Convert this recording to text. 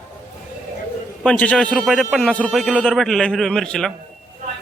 45 रुपये ते 50 रुपये किलो दर भेटलेला आहे हिरव्या मिरचीला.